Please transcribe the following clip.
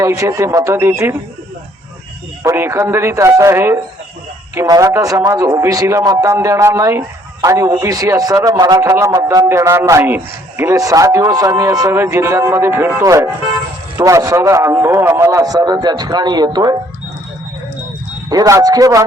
द्यायचे ते मतं देतील. पण एकंदरीत असं आहे की मराठा समाज ओबीसीला मतदान देणार नाही आणि ओबीसी असणारं मराठाला मतदान देणार नाही. गेले 6 दिवस आम्ही या सर्व जिल्ह्यांमध्ये फिरतोय, तो असणारा अनुभव आम्हाला असणारा त्या ठिकाणी येतोय. हे राजकीय.